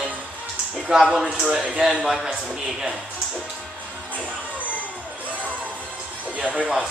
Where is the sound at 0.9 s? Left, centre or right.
Centre.